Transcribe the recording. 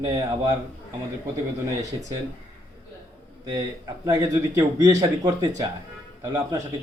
আবার আমাদের প্রতিবেদনে এসেছেন, তে আপনাকে যদি কেউ বিয়ে শাদী করতে চায় তাহলে আপনার সাথে।